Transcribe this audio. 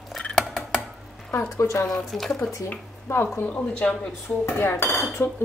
Artık ocağın altını kapatayım. Balkonu alacağım. Böyle soğuk bir yerde tutun.